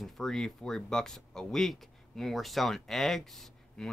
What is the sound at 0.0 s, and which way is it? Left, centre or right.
Speech, centre.